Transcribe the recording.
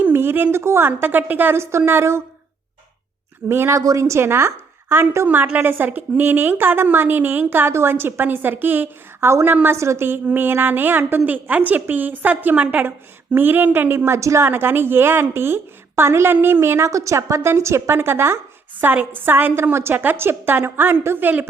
మీరెందుకు అంత గట్టిగా అరుస్తున్నారు? మీనా గురించేనా అంటూ మాట్లాడేసరికి నేనేం కాదమ్మా, నేనేం కాదు అని చెప్పనేసరికి అవునమ్మా శృతి, మీనానే అంటుంది అని చెప్పి సత్యం అంటాడు. మీరేంటండి మధ్యలో అనగానే, ఏ ఆంటీ పనులన్నీ మీనాకు చెప్పొద్దని చెప్పాను కదా, సరే సాయంత్రం వచ్చాక చెప్తాను అంటూ వెళ్ళిపోతాడు.